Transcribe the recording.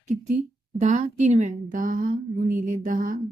किती? 10 तीन वेळा, 10 गुणिले 10.